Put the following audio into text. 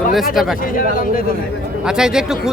লেজটা ব্যাকা। আচ্ছা, এই যে একটু।